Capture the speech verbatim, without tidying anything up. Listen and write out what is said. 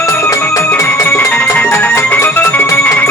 (no speech)